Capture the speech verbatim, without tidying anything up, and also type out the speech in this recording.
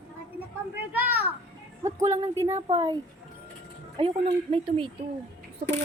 Atin na pang burger. Ba't kulang ng tinapay? Ayoko nang may tomato. Gusto ko yung